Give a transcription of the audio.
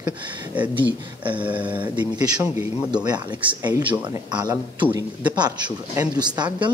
Di The Imitation Game, dove Alex è il giovane Alan Turing. Departure, Andrew Stagg.